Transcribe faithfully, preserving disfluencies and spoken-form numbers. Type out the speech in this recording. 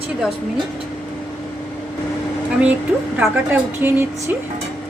দশ মিনিট। আমি একটু ঢাকাটা উঠিয়ে নিচ্ছি।